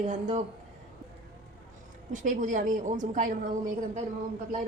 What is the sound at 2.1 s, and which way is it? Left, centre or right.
A woman's voice, right.